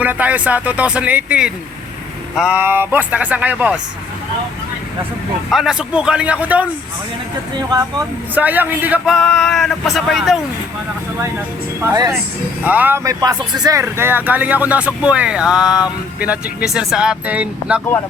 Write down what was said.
Muna tayo sa 2018. Ah, boss, taga saan kayo, boss? Nasugbu. Ah, Nasugbu, galing ako doon. Ako yung nag-chat sa inyo kahapon. Sayang, hindi ka pa nagpasabay doon. Hindi pa nakasabay. Pasok Ay, eh. Ah, may pasok si sir. Kaya galing ako Nasugbu eh. Pinacheck ni sir sa atin. Nagawa na.